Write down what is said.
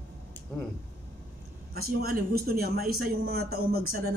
Kasi yung alim, gusto niya maisa yung mga tao magsala.